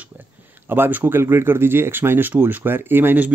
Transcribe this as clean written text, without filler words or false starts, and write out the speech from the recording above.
Square. अब आप इसको कैलकुलेट कर दीजिए, x minus 2 whole square, a minus b।